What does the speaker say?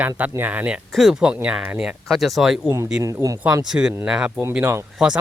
การตัดหญ้าเนี่ยคือพวกหญ้าเนี่ยเขาจะซอยอุ้มดินอุ้มความชื้นนะครับผมพี่น้องพอส